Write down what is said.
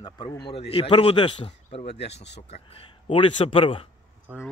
Na prvu mora da izađeš. I prvu desno. Prva desno sokak. Ulica prva.